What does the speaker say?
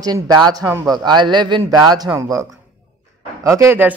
In Bad Homburg. I live in Bad Homburg. Okay, that's